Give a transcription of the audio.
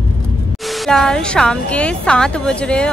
फिलहाल शाम के 7 बज रहे हैं।